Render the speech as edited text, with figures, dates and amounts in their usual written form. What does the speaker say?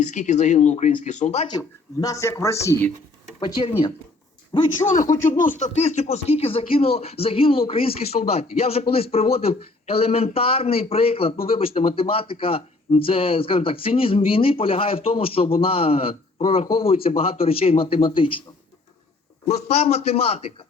Скільки загинуло українських солдатів, в нас як в Росії. Потерь нет. Ви чули хоч одну статистику, скільки загинуло українських солдатів? Я вже колись приводив елементарний приклад. Ну, вибачте, математика, це, скажімо так, цинізм війни полягає в тому, що вона прораховується багато речей математично. Проста математика.